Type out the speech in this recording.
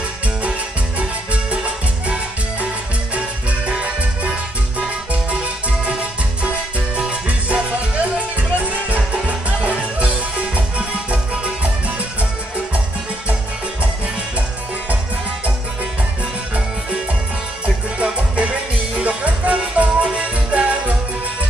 Y zapatero mi presi. Se escucha porque he venido cargando mi guitarra.